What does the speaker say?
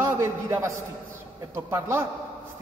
E gli dava sfizio. E per parlare.